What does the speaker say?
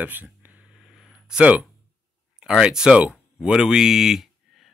So, all right. So what do we?